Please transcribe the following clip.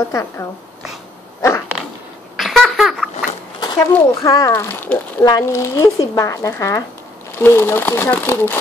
ก็กัดเอา แคบหมูค่ะ ร้านนี้ 20 บาทนะคะ นี่น้องกีชอบกิน